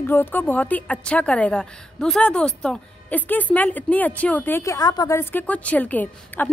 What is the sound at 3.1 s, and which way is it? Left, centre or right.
A woman's voice, left.